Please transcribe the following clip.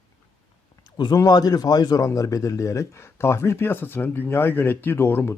Uzun vadeli faiz oranları belirleyerek tahvil piyasasının dünyayı yönettiği doğru mudur?